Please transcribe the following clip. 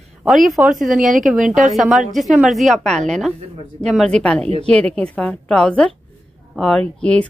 और ये four season यानी कि विंटर समर जिसमें मर्जी आप पहन लेना, जब मर्जी पहन लें। ये देखें इसका ट्राउज़र और ये।